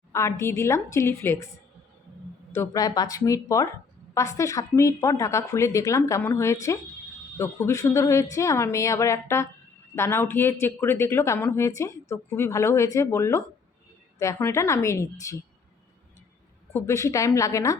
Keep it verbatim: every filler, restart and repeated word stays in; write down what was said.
আর দিয়ে দিলাম chilli flakes. তো প্রায় পাঁচ মিনিট পর, পাঁচ থেকে সাত মিনিট পর ঢাকা খুলে দেখলাম কেমন হয়েছে। তো খুবই সুন্দর হয়েছে। আমার মেয়ে আবার একটা দানা উঠিয়ে চেক করে দেখলো কেমন হয়েছে, তো খুবই ভালো হয়েছে বলল। তো এখন এটা নামিয়ে নিচ্ছি। খুব বেশি টাইম লাগে না।